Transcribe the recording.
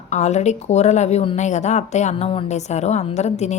Already కూరలు అవి ఉన్నాయి కదా, అత్తయ్య అన్నం వండేశారు. అందరం తినే.